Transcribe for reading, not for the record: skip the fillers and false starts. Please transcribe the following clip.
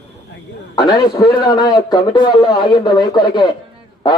అన్నని స్పీడ్ అన్న కమిటీ వాళ్ళు ఆగిండ్రు మీ కొరకే.